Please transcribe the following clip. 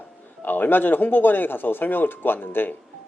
얼마 전에 홍보관에 가서 설명을 듣고 왔는데.